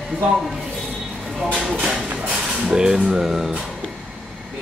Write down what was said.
Then.